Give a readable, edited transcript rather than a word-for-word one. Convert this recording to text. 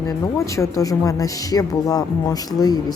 Ночі, тож у мене ще була можливість.